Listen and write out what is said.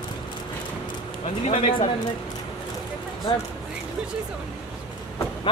Anjali ma'am एक साथ।